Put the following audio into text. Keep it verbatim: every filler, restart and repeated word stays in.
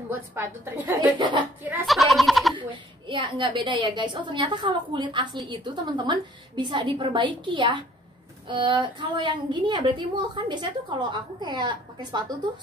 Buat sepatu ternyata. Kira ya gitu. Ya nggak beda ya guys. Oh ternyata kalau kulit asli itu teman-teman bisa diperbaiki ya. E, kalau yang gini ya berarti mul kan biasanya tuh kalau aku kayak pakai sepatu tuh.